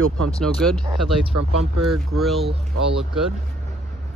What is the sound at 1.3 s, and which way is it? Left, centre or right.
Speech, right.